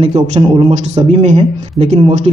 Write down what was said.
के option almost सभी में है, लेकिन मोस्टली।